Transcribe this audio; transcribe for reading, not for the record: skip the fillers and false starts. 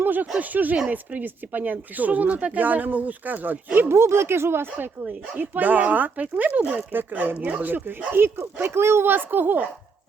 Може, хтось чужинець привіз ці панянки? Що воно таке? Я не можу сказати. І бублики ж у вас пекли. І пекли бублики? Пекли бублики. І пекли у вас кого?